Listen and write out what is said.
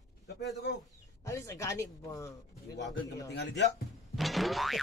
Kape ito ko. Alis ang gani ba? Iwagan ka matingali diya.